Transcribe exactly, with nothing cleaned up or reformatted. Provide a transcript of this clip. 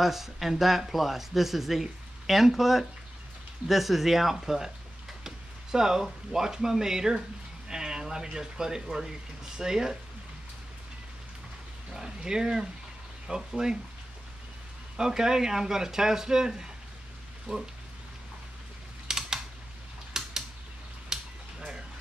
And that plus. This is the input, this is the output. So watch my meter, and let me just put it where you can see it. Right here, hopefully. Okay, I'm gonna test it. Whoop. There.